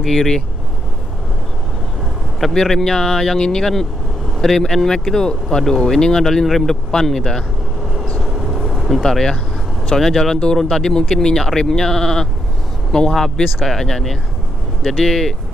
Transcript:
Kiri. Tapi remnya yang ini kan rem NMAX itu, waduh, ini ngandalin rem depan kita. Bentar ya, soalnya jalan turun tadi mungkin minyak remnya mau habis kayaknya nih. Jadi